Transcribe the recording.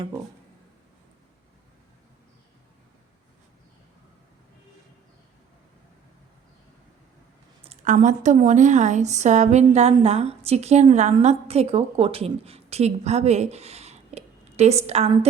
আমার তো মনে হয় সয়াবিন রান্না চিকেন রান্নার থেকেও কঠিন, ঠিকভাবে টেস্ট আনতে।